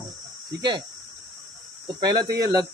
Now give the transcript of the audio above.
ठीक है, तो पहले तो ये लग।